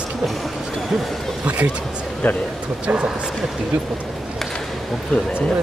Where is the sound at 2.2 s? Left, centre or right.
Left.